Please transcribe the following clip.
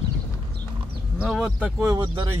Ну вот такой вот, дорогие.